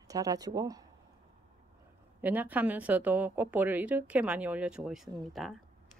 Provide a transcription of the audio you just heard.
자라주고 연약하면서도 꽃볼을 이렇게 많이 올려주고 있습니다.